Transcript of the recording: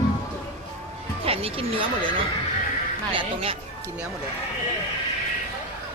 แถบนี้กินเนื้อหมดเลยเนาะ เนี่ยตรงเนี้ยกินเนื้อหมดเลย